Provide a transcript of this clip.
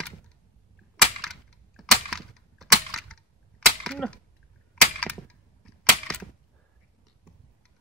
No.